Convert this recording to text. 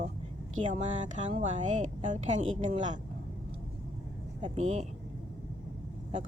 เกี่ยวมาค้างไว้ แล้วแทงอีกหนึ่งหลัก แบบนี้ แล้วก็